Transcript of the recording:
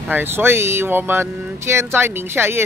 哎，所以我们今天在宁夏夜。